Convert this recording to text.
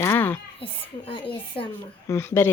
S, S ಅಮ್ಮ. ಹ್ಞೂ, ಬರೀ.